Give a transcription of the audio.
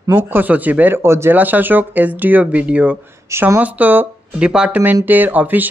মুখ্য সচিবের ও জেলাশাসক, এসডিও, বিডিও সমস্ত ডিপার্টমেন্টের অফিস।